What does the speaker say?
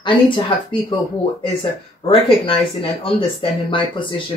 I need to have people who is recognizing and understanding my position.